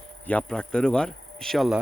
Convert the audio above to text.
Yaprakları var. İnşallah.